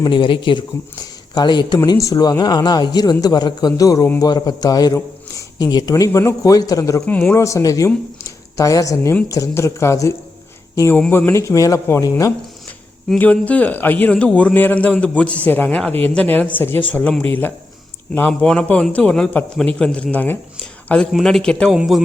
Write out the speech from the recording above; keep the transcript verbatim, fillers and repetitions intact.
மணி வரைக்கும் இருக்கும். காலை எட்டு மணின்னு சொல்லுவாங்க. ஆனால் ஐயர் வந்து வர்றதுக்கு வந்து ஒரு ஒம்பதரை பத்து ஆயிரும். நீங்கள் எட்டு மணிக்கு போனால் கோயில் திறந்திருக்கும். மூலவர் சன்னதியும் தாயார் சன்னதியும் திறந்திருக்காது. நீங்கள் ஒம்பது மணிக்கு மேலே போனீங்கன்னா இங்கே வந்து ஐயர் வந்து ஒரு நேரம் தான் வந்து பூஜை செய்கிறாங்க. அது எந்த நேரம் சரியாக சொல்ல முடியல. நான் போனப்போ வந்து ஒரு நாள் பத்து மணிக்கு வந்திருந்தாங்க. அதுக்கு முன்னாடி கேட்டால் ஒம்பது.